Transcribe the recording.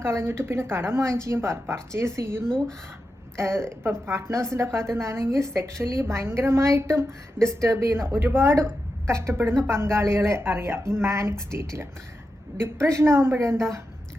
കളഞ്ഞിട്ട് പിന്നെ കടം വാങ്ങിച്ചും പർച്ചേസ് ചെയ്യുന്നു. ഇപ്പം പാർട്ട്നേഴ്സിൻ്റെ ഭാഗത്തു നിന്നാണെങ്കിൽ സെക്ഷലി ഭയങ്കരമായിട്ടും ഡിസ്റ്റർബ് ചെയ്യുന്ന ഒരുപാട് കഷ്ടപ്പെടുന്ന പങ്കാളികളെ അറിയാം ഈ മാനിക് സ്റ്റേറ്റിൽ. ഡിപ്രഷൻ ആകുമ്പോഴെന്താ?